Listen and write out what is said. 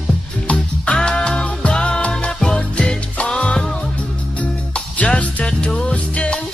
I'm gonna put it on. Just a toasting.